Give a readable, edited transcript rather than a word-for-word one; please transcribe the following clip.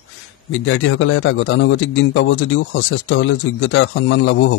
বিদ্যাৰ্থীসকলে এটা গতানুগতিক দিন পাব যদিও সচেষ্ট হ'লে যোগ্যতাৰ সন্মান লাভো হ'ব।